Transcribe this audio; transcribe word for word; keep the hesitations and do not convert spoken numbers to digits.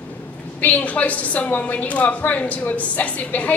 Being close to someone when you are prone to obsessive behaviour.